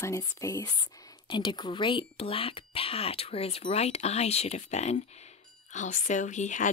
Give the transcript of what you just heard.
On his face, and a great black patch where his right eye should have been. Also, he had